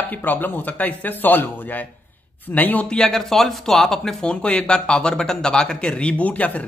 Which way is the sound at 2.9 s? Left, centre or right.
Centre.